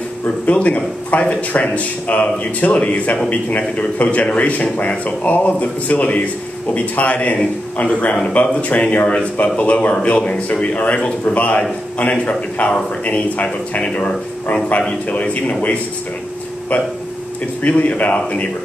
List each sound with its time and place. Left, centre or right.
0.5 s speech: left
17.6 s speech: left